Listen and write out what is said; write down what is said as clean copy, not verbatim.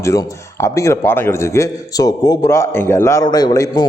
முடிஞ்சிடும் அப்படிங்கிற பாடம் கிடைச்சிருக்கு. ஸோ கோப்ரா எங்கள் எல்லாரோட உழைப்பும்.